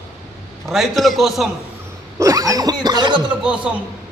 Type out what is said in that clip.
రైతుల కోసం, అన్ని తరగతుల కోసం.